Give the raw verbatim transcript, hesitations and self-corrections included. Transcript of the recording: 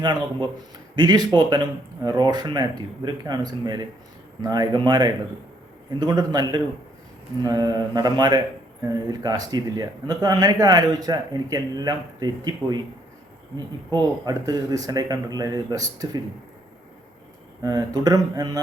ആണ് നോക്കുമ്പോൾ ദിലീഷ് പോത്തനും റോഷൻ മാത്യു ഇവരൊക്കെയാണ് സിനിമയിൽ നായകന്മാരായിട്ടുള്ളത്. എന്തുകൊണ്ടൊരു നല്ലൊരു നടന്മാരെ ഇതിൽ കാസ്റ്റ് ചെയ്തില്ല എന്നൊക്കെ അങ്ങനെയൊക്കെ ആലോചിച്ചാൽ എനിക്കെല്ലാം തെറ്റിപ്പോയി. ഇപ്പോൾ അടുത്ത് റീസെന്റായി കണ്ടിട്ടുള്ള ബെസ്റ്റ് ഫിലിം തുടരും എന്ന.